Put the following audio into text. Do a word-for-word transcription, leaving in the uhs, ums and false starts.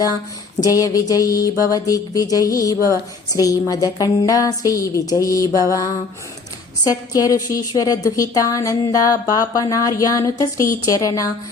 జయ విజయీ భవ దిగ్విజయీ భవ శ్రీమదఖండా శ్రీ విజయీ భవ. సత్య ఋషీశ్వర దుహితానంద బాపనార్యానుత శ్రీచరణ.